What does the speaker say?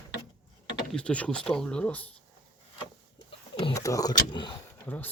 Кісточку вставлю. Раз. Так от. Раз.